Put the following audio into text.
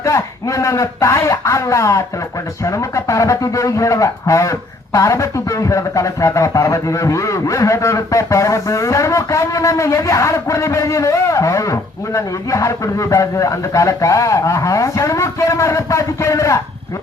ನೀ ನನ್ನ ತಾಯಿ ಅಲ್ಲ ತಿಳ್ಕೊಂಡು ಷಣ್ಮುಖ ಪಾರ್ವತಿ ದೇವಿಗೆ ಹೇಳದ. ಹೌದು. ಪಾರ್ವತಿ ದೇವಿ ಹೇಳದ ಕಾಲಕ್ಕೆ ಹೇಳ್ತಾಳ ಪಾರ್ವತಿ ದೇವಿ. ಏನ್ ಹೇಳ್ತಾಳಪ್ಪ ಪಾರ್ವತಿ? ಷಣ್ಮುಖ, ನೀ ನನ್ನ ಎದೆ ಹಾಲು ಕುಡಿದು ಬೆಳೆದಿನು. ಹೌದು. ನೀ ನನ್ನ ಎದೆ ಹಾಲು ಕುಡಿದು ಬೆಳೆದ ಅಂದ ಕಾಲಕ್ಕ ಷಣ್ಮುಖ ಏನ್ ಮಾಡ್ದಪ್ಪ ಅಂತ ಕೇಳಿದ್ರ.